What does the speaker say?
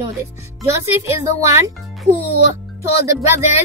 Know this. Joseph is the one who told the brothers.